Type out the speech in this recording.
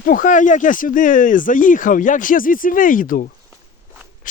Чепуха, як я сюди заїхав, як я звідси вийду?